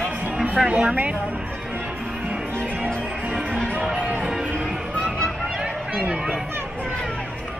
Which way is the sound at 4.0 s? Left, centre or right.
Right.